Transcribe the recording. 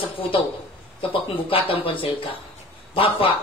Putaw, ka papembukatan pan sa leka. Bapa,